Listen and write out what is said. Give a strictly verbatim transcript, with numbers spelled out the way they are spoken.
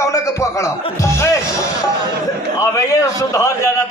के पकड़ब। ए, अब ये सुधर जाना।